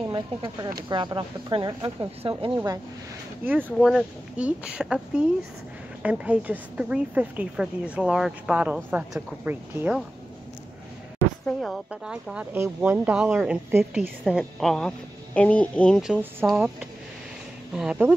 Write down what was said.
I think I forgot to grab it off the printer. Okay, so anyway, use one of each of these and pay just $3.50 for these large bottles. That's a great deal. Sale, but I got a $1.50 off any Angel Soft. I believe.